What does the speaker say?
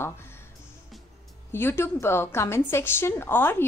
YouTube comment section, or